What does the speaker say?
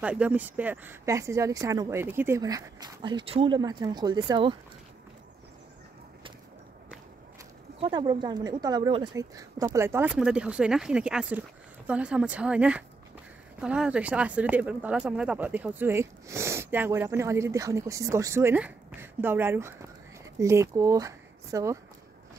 एकदम प्यासेज अलिक सानो भयो अरे कि, त्यही भएर अलिक ठुलो मात्रामा खोल्दैछ हो। कताबाट जानु भने उतलबाट होला सायद। तपाईँलाई तलसम्म त देखाउँछु होइन, किनकि आँसुहरू तलसम्म छ होइन, तल रहेछ आँसुहरू, त्यही भएर म तलसम्म तपाईँलाई देखाउँछु है। त्यहाँ गएर पनि अलिअलि देखाउने कोसिस गर्छु होइन, दाउराहरू लिएको। सो।